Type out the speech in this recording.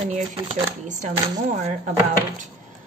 The near future, please tell me more about